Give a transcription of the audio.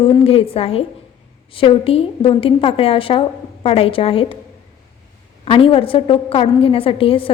घ्यायचं आहे. शेवटी 2-3 पाकळ्या अशा पाडायच्या आहेत आणि वरचं टोक काढून घेण्यासाठी हे.